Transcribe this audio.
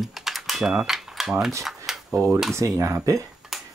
4, 5 और इसे यहाँ पे।